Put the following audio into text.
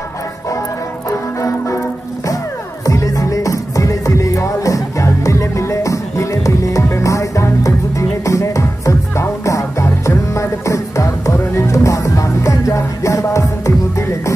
Zile, zile, zile, zile eu alerg, iar mile, mile, mile, mile pe Maidan pentru tine, tine, să-ți dau un dar, dar cel mai de preț, dar fără niciun ban, ban, ganja, iarba sunt inutile.